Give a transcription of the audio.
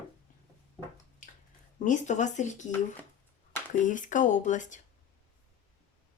Місто Васильків, Київська область.